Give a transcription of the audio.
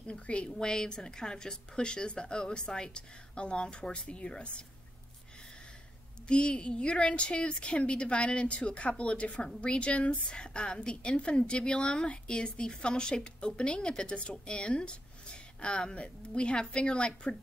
And create waves, and it kind of just pushes the oocyte along towards the uterus. The uterine tubes can be divided into a couple of different regions. The infundibulum is the funnel-shaped opening at the distal end. We have finger-like